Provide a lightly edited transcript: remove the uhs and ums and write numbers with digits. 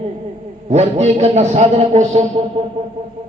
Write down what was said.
వర్గీకరణ సాధన కోసం.